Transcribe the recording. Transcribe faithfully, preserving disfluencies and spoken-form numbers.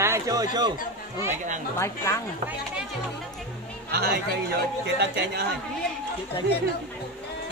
ចូលចូលបាយក្តាំង បាយក្តាំង អស់ហើយ គេយកគេដឹកចេញអស់ហើយ គេដឹកចេញ។